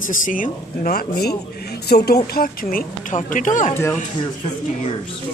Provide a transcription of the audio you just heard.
To see you, not me. So don't talk to me, talk to Don. I've dealt here 50 years.